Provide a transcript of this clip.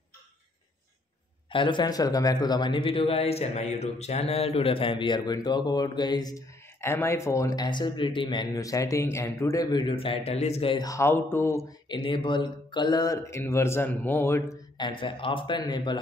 Hello friends, welcome back to the my new video guys and my YouTube channel. Today friends we are going to talk about guys MI phone accessibility menu setting, and today video title is guys how to enable color inversion mode and after enable.